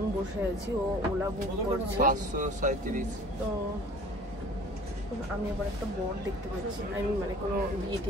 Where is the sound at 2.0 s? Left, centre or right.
Right.